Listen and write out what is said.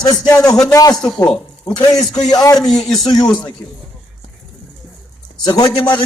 Весняного наступу української армії і союзників. Сьогодні майже